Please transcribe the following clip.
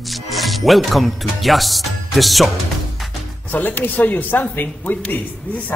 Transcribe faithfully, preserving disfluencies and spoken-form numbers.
Welcome to Just the Show. So let me show you something with this. This is